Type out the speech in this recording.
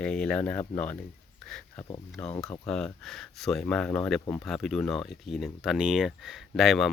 แล้วนะครับหน่อหนึ่ง ครับผมน้องเขาก็สวยมากเนาะเดี๋ยวผมพาไปดูหน่ออีกทีหนึ่งตอนนี้ได้มา